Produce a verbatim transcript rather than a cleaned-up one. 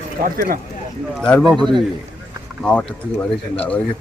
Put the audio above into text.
தருமபுரி மாவட்டத்துக்கு வருகின்றார். வருகை.